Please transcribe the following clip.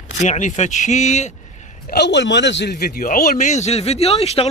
يعني فد شيء أول ما نزل الفيديو، أول ما ينزل الفيديو يشتغل.